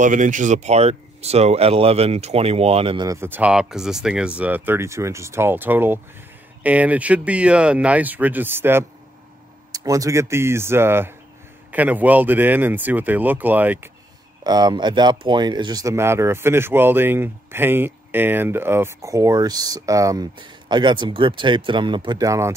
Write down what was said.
11 inches apart, so at 11, 21, and then at the top, because this thing is 32 inches tall total. And it should be a nice rigid step. Once we get these kind of welded in and see what they look like, at that point, it's just a matter of finish welding, paint, and of course, I got some grip tape that I'm going to put down on